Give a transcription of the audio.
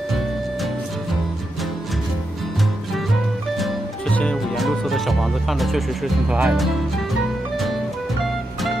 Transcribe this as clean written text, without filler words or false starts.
这些五颜六色的小房子看着确实是挺可爱的。